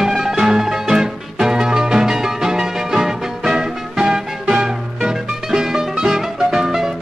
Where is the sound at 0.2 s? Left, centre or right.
Centre.